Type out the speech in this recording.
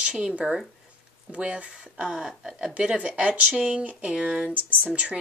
Chamber with a bit of etching and some